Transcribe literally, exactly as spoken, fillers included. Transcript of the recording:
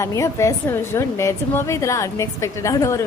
தனியாக பேசுகிற விஷயம். நிஜமாவே இதெல்லாம் அன்எக்ஸ்பெக்டடான ஒரு.